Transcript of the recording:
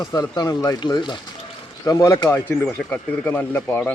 സ്ഥലത്താണ് ഉള്ളതായിട്ടുള്ളത്. ഇതാ ഇഷ്ടം പോലെ കായ്ച്ചുണ്ട്, പക്ഷെ കട്ട് തീർക്കാൻ നല്ല പാടാണ്.